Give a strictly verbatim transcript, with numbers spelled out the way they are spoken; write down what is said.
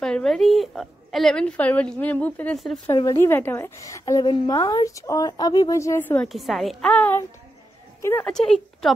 फरवरी, eleven फरवरी, मेरे मुंह पे ना सिर्फ फरवरी बैठा हुआ है, इलेवन मार्च और अभी बज रहे हैं सुबह के साढ़े आठ। कितना अच्छा एक टॉपिक।